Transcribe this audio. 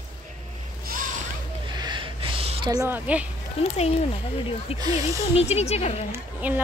चलो आगे। तूने सही नहीं बना था वीडियो, दिख नहीं रही तो नीचे नीचे कर रहा है।